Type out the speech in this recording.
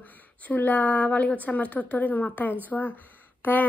Sulla Valico San Marco Toretto, ma penso.